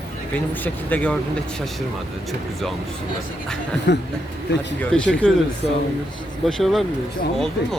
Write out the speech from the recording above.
Beni bu şekilde gördüğünde hiç şaşırmadı. Çok güzel olmuşsun dedi. Peki. Teşekkür ederiz. Sağ olun. Başarılar diliyoruz. Oldu mu?